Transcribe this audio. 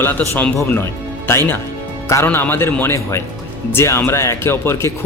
বলা তো সম্ভব নয়, তাই না? কারণ আমাদের মনে হয় যে আমরা একে অপরকে খুব।